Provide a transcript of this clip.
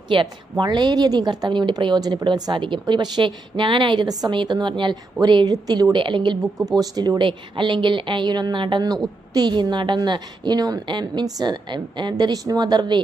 വളരെയധികം കർത്താവിന് വേണ്ടി പ്രയോജനപ്പെടുവാൻ സാധിക്കും. ഒരു പക്ഷേ ഞാനായിരുന്ന സമയത്തെന്ന് പറഞ്ഞാൽ ഒരു എഴുത്തിലൂടെ അല്ലെങ്കിൽ ബുക്ക് പോസ്റ്റിലൂടെ അല്ലെങ്കിൽ നടന്ന്, ഒത്തിരി നടന്ന്, means there is no other way.